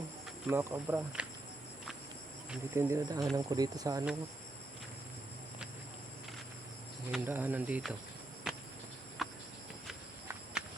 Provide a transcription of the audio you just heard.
Mga kaobra. Dito yung dinadaanan ko dito sa ano. Yung daanan dito.